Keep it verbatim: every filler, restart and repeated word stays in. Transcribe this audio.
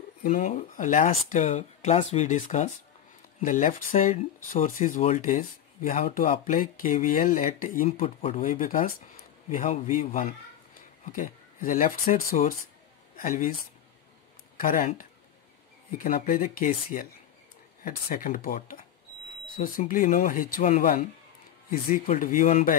You know, last uh, class we discussed the left side source is voltage. We have to apply K V L at input port. Why? Because we have V one. Okay, the left side source always current, you can apply the K C L at second port. So simply you know H one one is equal to V one by